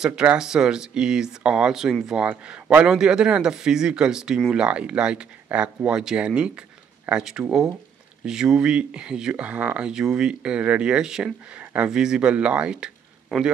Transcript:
Stressors is also involved. While on the other hand, the physical stimuli like aquagenic H2O, UV radiation, and visible light. On the